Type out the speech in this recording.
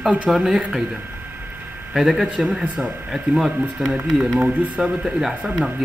ئەو چوارنە یەک قەیدە. قەیدەکە چیە؟ من حساب اعتماد مستندية موجود ثابتة إلى حساب نقدية.